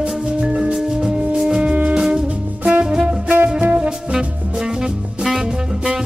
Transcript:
(no speech)